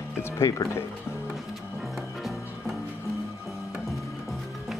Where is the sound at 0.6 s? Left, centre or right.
Left.